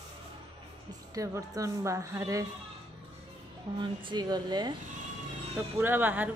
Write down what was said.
ଏଇଟା ବର୍ତ୍ତମାନ ବାହାରେ ପହଞ୍ଚିଗଲେ ତ ପୁରା ବାହାରକୁ।